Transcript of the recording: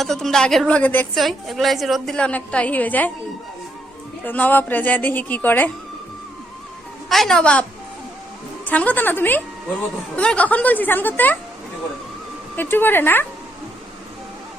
তো তোমরা আগের ব্লগে দেখছোই, এগুলো এই যে রোদ দিলে অনেকটা ই হয়ে যায়। তো নবাব রে যায় দেখি কি করে। এই নবাব, স্নান করতে না তুমি? তোমার কখন বলছি স্নান করতে? একটু পরে না?